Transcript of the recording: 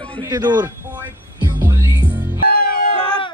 कितनी दूर।